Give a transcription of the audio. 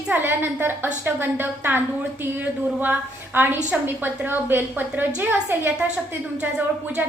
झाल्यानंतर अष्टगंधक, तांदूळ, तीळ, दुर्वा आणि शमीपत्र, बेलपत्र जे असेल यथाशक्ती तुमच्याजवळ पूजा.